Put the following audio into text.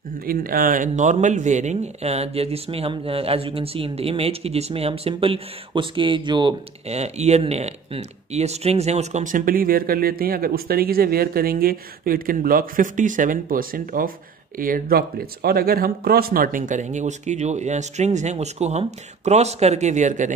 In normal wearing, जिसमें हम as you can see in the image कि जिसमें हम सिंपल उसके जो ईयर स्ट्रिंग्स हैं उसको हम सिंपली वेयर कर लेते हैं, अगर उस तरीके से वेयर करेंगे तो it can block 57% of air droplets. और अगर हम क्रॉस नॉटिंग करेंगे, उसकी जो स्ट्रिंग्स हैं उसको हम क्रॉस करके वेयर करेंगे।